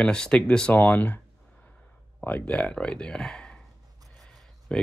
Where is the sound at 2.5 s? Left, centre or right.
Left.